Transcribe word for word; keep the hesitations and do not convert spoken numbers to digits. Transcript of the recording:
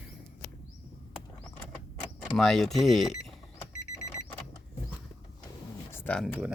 ไมล์อยู่ที่ สตาร์ทดูนะ